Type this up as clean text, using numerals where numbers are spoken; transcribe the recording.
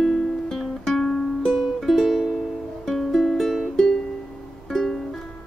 (no speech)